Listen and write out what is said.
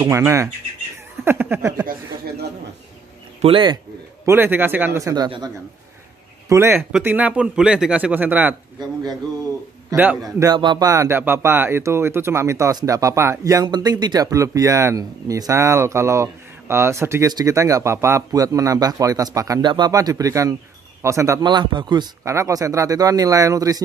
Mana? Dikasih konsentrat, Mas? Boleh. Boleh dikasihkan konsentrat. Jantan kan? Boleh, betina pun boleh dikasih konsentrat. Enggak mengganggu. Nggak apa-apa, ndak apa-apa. Itu cuma mitos, ndak apa-apa. Yang penting tidak berlebihan. Misal kalau sedikit-sedikit nggak apa-apa buat menambah kualitas pakan. Ndak apa-apa diberikan konsentrat, malah bagus. Karena konsentrat itu kan nilai nutrisinya.